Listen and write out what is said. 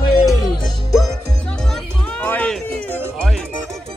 Olha aí, olha aí.